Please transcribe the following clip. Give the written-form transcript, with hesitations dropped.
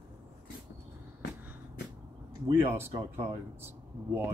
We ask our clients why.